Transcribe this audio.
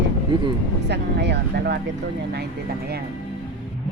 Isang ngayon, dalawa pinto niya, 90 lang yan.